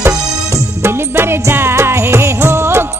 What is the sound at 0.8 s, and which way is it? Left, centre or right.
Music, right.